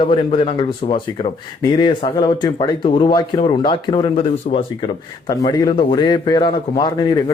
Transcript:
என்பதை நாங்கள் விசுவாசிக்கிறோம். நீரே சகலவற்றையும் படைத்து உருவாக்கினவர், உண்டாக்கினவர் என்பதை விசுவாசிக்கிறோம். தன் மடியிலிருந்த ஒரே பேரான குமாரனை நீர்.